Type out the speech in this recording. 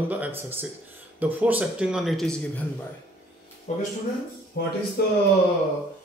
The x-axis. The force acting on it is given by. Okay students, what is the